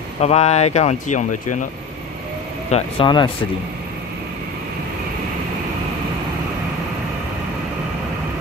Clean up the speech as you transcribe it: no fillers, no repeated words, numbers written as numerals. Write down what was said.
拜拜，该往基隆的捐了。对，双站士林。